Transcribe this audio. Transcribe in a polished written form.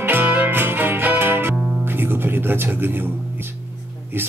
Книгу передать огню.